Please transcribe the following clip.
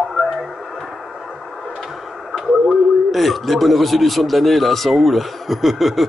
Eh, les bonnes résolutions de l'année, là, sont où, là?